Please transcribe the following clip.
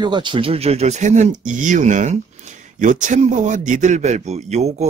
가 줄줄줄줄 새는 이유는 요 챔버와 니들 밸브 요거.